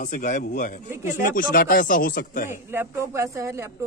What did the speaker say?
से गायब हुआ है, उसमें कुछ डाटा ऐसा हो सकता है। लैपटॉप ऐसा है, लैपटॉप।